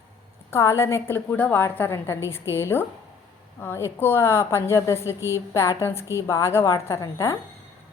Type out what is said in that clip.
Caller నెక్కలు కూడా వాడతారంటండి ఈ scale. ఎక్కువ పంజాబ్ డ్రెస్సులకి, ప్యాటర్న్స్కి బాగా వాడతారంట.